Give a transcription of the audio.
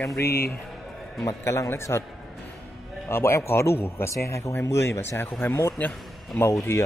Camry mặt ca lăng Lexus. Bọn em có đủ cả xe 2020 và xe 2021 nhé. Màu thì